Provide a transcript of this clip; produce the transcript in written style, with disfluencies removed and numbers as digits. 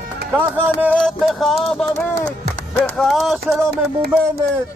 ככה נראית מחאה עממית, מחאה שלא ממומנת.